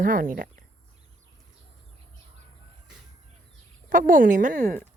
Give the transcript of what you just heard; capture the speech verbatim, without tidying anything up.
เฮานี่แหละ ผักบุ้งนี่มัน